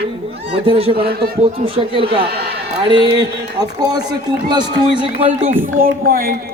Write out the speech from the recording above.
मध्यरेषेपर्यंत पोहोचू शकेल का? आणि of course 2 + 2 is equal to 4 point.